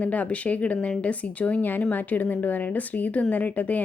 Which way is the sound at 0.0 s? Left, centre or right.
Left.